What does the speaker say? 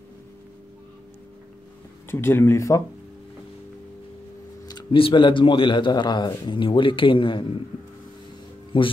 الثوب ديال المليفه. بالنسبة لهذا الموديل هذا راه يعني هو اللي كاين.